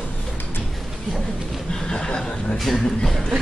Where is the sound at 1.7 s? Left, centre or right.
Left.